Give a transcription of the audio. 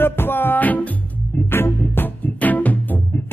The park.